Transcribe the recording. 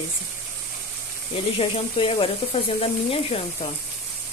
Ele já jantou e agora eu tô fazendo a minha janta, ó.